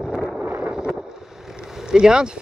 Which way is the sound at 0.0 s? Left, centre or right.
Centre.